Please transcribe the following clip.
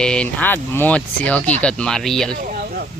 આ જ મોજ છે હકીકતમાં રિયલ.